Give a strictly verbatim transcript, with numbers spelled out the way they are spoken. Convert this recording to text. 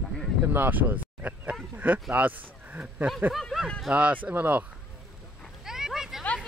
Im Nachschuss. Lars. Lars, immer noch.